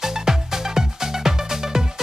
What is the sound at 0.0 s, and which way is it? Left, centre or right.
Music, centre.